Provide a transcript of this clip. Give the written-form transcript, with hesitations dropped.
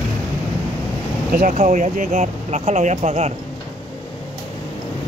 Entonces acá voy a llegar, acá la voy a apagar.